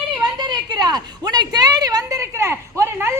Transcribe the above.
வந்திருக்கிறார். உன்னை தேடி வந்திருக்கிற ஒரு நல்ல.